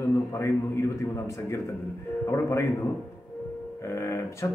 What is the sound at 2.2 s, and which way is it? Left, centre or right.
Speech, left.